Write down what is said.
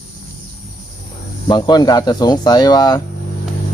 บางคนก็อาจจะสงสัยว่า